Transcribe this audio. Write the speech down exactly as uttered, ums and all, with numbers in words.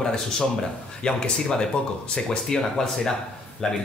De su sombra, y aunque sirva de poco, se cuestiona cuál será la virtud.